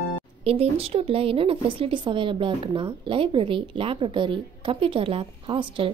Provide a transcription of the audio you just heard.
இந்த இன்ஸ்டியூட்டில் என்னென்ன ஃபெசிலிட்டிஸ் அவைலபிளாக இருக்குன்னா library, laboratory, computer lab, hostel.